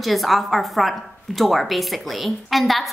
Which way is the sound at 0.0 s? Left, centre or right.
Centre.